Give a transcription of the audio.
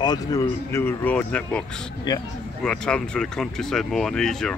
All the new road networks. Yeah. We are travelling through the countryside more and easier.